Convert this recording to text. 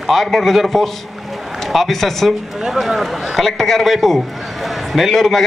Armed reserve force officers, collector గారి వైపు నెల్లూరు నగర.